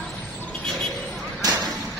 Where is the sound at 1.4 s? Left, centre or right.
Right.